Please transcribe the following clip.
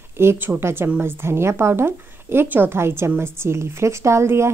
1 छोटा चम्मच धनिया पाउडर, 1/4 चम्मच चिली फ्लेक्स डाल दिया।